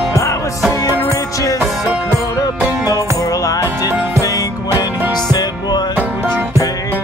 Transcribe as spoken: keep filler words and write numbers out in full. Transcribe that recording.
I was seeing riches so caught up in the world, I didn't think when he said, what would you pay?